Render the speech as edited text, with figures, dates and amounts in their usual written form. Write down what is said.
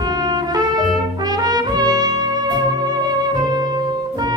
(no speech)